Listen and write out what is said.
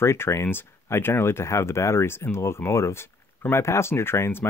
Freight trains, I generally like to have the batteries in the locomotives. For my passenger trains, my